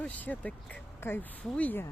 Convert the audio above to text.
Ще так кайфує.